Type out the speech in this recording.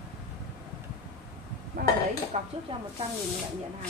Bác nào lấy thì cọc trước cho 100.000 lại nhận hàng.